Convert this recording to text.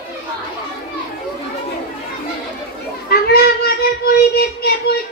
আমরা আমাদের পরিবেশকে।